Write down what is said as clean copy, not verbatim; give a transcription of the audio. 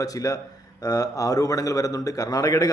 ചില ആരോപണങ്ങൾ വരുന്നുണ്ട്. കർണാടകയുടെ.